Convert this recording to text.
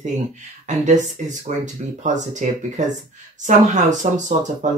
And this is going to be positive because somehow some sort of a